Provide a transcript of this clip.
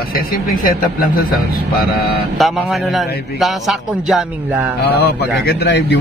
Simpleng setup lang sa sounds para tamang ano lang, saktong jamming lang. Oo, pag nag-drive, di.